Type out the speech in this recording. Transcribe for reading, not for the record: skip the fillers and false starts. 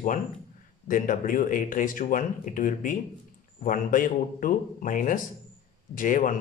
1, then W8 raised to 1, it will be 1 by root 2 minus J 1.